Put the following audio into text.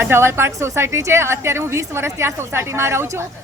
Dhaval park society છે. અત્યારે હું 20 વર્ષથી આ સોસાયટીમાં રહું છું.